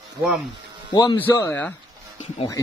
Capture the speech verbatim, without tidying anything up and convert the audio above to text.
Wom. Womzo ya. Oh.